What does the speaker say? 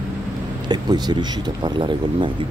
E poi sei riuscito a parlare col medico?